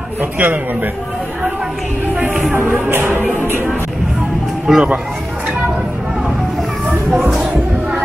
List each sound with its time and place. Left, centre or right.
0.2 s speech: right
2.9 s music: right
4.7 s speech: centre